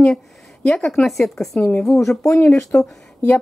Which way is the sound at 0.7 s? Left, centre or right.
Centre.